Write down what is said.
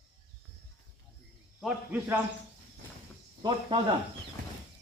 Cut, Vishram. Cut, Savdhaan.